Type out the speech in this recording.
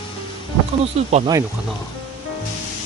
他のスーパーないのかな。